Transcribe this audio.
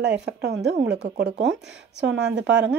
எஃபெக்டை வந்து உங்களுக்கு கொடுக்கும். ஸோ நான் வந்து பாருங்கள்.